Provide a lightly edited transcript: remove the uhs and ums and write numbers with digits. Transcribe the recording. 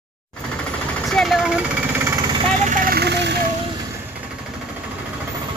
चलो हम पैदल पैदल घूमेंगे।